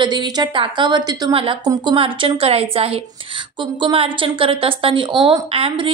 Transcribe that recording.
देवीच्या टाकावरती तुम्हाला कुंकुमार्चन करायचं आहे. कुंकुमार्चन करत असताना ओम.